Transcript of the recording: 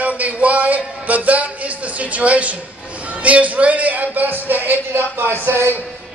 Tell me why, but that is the situation. The Israeli ambassador ended up by saying,